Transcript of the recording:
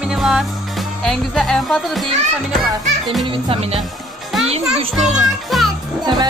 Var. En güzel, en fazla da D vitamini var. Demir vitamini. Yiyin, güçlü olun. Temel.